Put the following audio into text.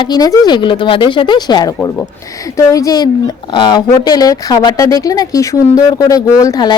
কিনেছি সেগুলো তোমাদের সাথে শেয়ার করব। তো ওই যে হোটেলের খাবারটা দেখলে না, কি সুন্দর করে গোল থালায়।